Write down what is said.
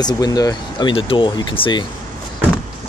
There's a window, I mean the door, you can see.